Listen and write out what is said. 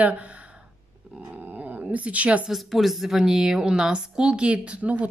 Сейчас в использовании у нас Colgate. Ну вот.